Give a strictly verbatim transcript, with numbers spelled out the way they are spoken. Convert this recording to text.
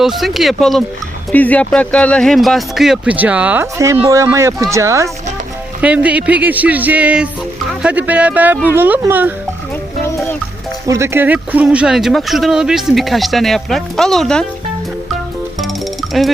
Olsun ki yapalım. Biz yapraklarla hem baskı yapacağız, hem boyama yapacağız, hem de ipe geçireceğiz. Hadi beraber bulalım mı? Buradakiler hep kurumuş anneciğim. Bak şuradan alabilirsin birkaç tane yaprak. Al oradan. Evet.